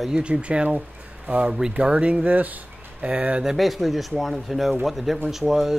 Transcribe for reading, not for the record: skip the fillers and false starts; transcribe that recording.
YouTube channel regarding this, and they basically just wanted to know what the difference was.